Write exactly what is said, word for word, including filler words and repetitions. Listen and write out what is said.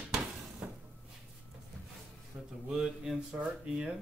Put the wood insert in.